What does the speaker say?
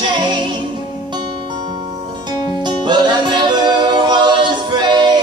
But I never was afraid.